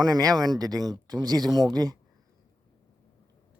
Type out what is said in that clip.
ในแม่มันจะดึงสุ่มสี่สุ่มหกดิ